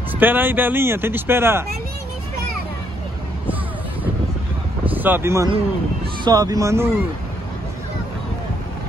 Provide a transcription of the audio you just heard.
Espera aí, Belinha, tem de esperar. Belinha, espera. Sobe, Manu. Sobe, Manu.